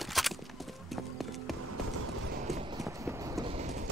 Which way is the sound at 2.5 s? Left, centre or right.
Centre.